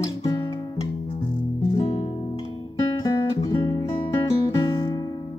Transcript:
(no speech)